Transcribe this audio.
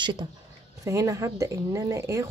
الشتاء. فهنا هبدأ ان أنا اخد.